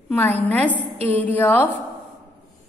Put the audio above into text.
Minus area of